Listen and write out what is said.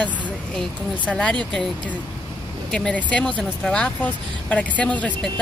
Con el salario que merecemos en los trabajos, para que seamos respetados.